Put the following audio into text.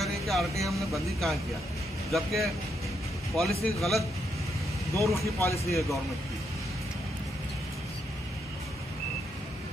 रही है कि आरटीआई हमने बंद ही कहाँ किया, जबकि पॉलिसी गलत, दो रुखी पॉलिसी है गवर्नमेंट की।